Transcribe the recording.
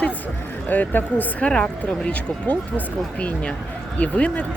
Таку з характером річку Полтву з Колпіння і виник.